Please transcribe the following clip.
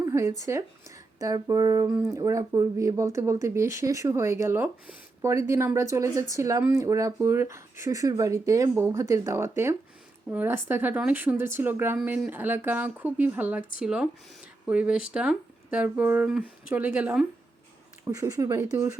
হয়েছে। তারপর ওরাপুর বিয়ে বলতে বলতে বিয়ে শেষও হয়ে গেল। পরের দিন আমরা চলে যাচ্ছিলাম ওরাপুর শ্বশুর বাড়িতে বৌভাতের দাওয়াতে। রাস্তাঘাট অনেক সুন্দর ছিল, গ্রামীণ এলাকা, খুবই ভালো লাগছিল পরিবেশটা। তারপর চলে গেলাম শ্বশুর বাড়িতে।